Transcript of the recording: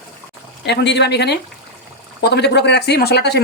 এখন দিয়ে দিব আমি এখানে প্রথমে যে গুঁড়ো করে রাখছি মশলাটা, সেই।